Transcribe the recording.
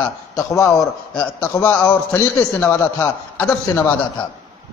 तक़वा और सलीक़े से नवाजा था, अदब से नवाजा था।